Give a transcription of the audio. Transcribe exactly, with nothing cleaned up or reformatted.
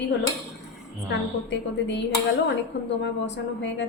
হলো, স্নান করতে করতে দেরি হয়ে গেল, অনেকক্ষণ তোমার বসানো হয়ে গেছে।